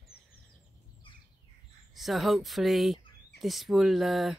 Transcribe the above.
So hopefully this will